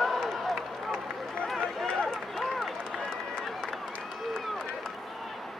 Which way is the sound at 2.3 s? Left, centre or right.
Centre.